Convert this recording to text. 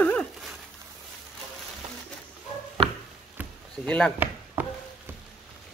Sige lang.